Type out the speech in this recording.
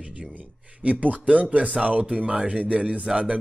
De mim. E, portanto, essa autoimagem idealizada.